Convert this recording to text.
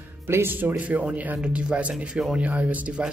Play Store if you're on your Android device, and if you're on your iOS device,